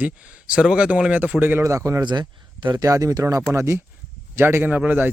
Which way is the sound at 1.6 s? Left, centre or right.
Right.